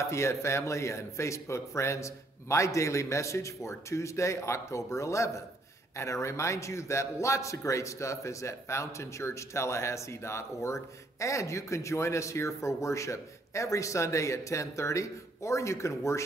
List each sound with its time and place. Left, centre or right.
0.0 s a man's voice: left